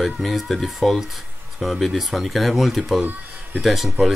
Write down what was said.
It means the default is going to be this one. You can have multiple retention policies.